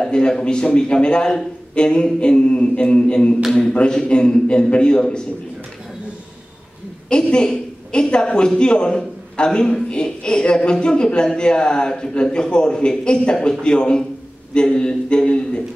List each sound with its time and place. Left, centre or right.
0.0 s a woman's voice: centre
7.1 s a woman's voice: centre